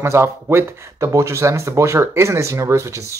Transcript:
Opens off with the Vulture, so that means the Vulture is in this universe, which is